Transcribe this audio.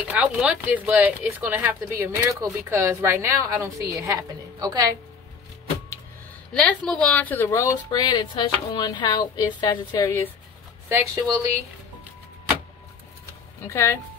I want this, but it's going to have to be a miracle because right now I don't see it happening, okay? Let's move on to the rose spread and touch on how is Sagittarius sexually, okay?